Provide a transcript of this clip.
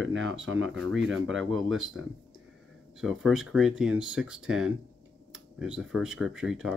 Written out, so I'm not going to read them, but I will list them. So 1 Corinthians 6:10 is the first scripture he talks.